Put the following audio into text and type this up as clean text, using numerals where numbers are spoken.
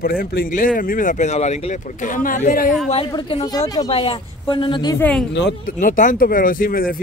Por ejemplo, inglés, a mí me da pena hablar inglés porque... Mamá, pero es igual porque nosotros, vaya, cuando nos dicen... No, no tanto, pero sí me defiendo.